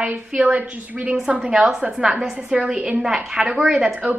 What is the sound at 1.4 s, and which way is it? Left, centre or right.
A woman's voice, centre.